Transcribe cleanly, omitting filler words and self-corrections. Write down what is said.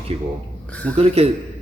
시키고 뭐 그렇게.